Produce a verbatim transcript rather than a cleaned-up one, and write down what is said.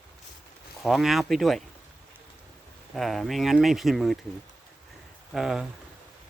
ของ้าวไปด้วย เออไม่งั้นไม่มีมือถือ เออ